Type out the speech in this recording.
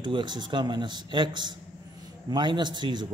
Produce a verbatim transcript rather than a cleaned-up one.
Two x square minus x minus three is.